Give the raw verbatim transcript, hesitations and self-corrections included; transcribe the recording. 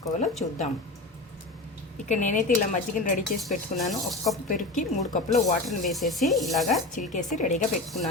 చూద్దాం. ఇక్కడ నేనైతే ఇలా మజ్జిగని రెడీ చేసి పెట్టుకున్నాను. ఒక కప్పు పెరుగుకి మూడు కప్పుల వాటర్ని వేసేసి ఇలాగా చిలికేసి రెడీగా పెట్టుకున్నాను.